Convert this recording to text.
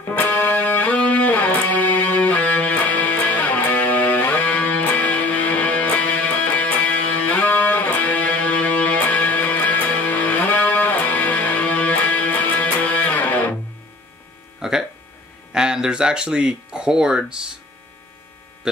Okay, and there's actually chords.